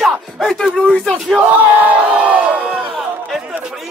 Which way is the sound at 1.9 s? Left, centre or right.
Right.